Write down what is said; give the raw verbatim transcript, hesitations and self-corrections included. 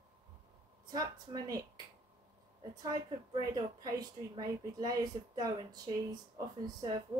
Tutmanik, a type of bread or pastry made with layers of dough and cheese, often served warm.